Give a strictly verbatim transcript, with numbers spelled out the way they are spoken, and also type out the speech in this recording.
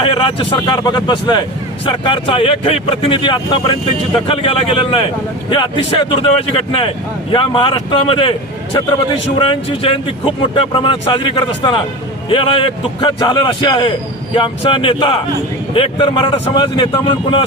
हे राज्य सरकार बघत बसलंय. सरकारचा एकही प्रतिनिधी आतापर्यंत त्यांची दखल घ्यायला गेलेला नाही. ही अतिशय दुर्दैवाची घटना आहे. या महाराष्ट्रामध्ये छत्रपती शिवरायांची जयंती खूप मोठ्या प्रमाणात साजरी करत असताना याला एक दुःखद झालं अशी आहे की आमचा नेता, एक तर मराठा समाज नेता म्हणून कुणाला.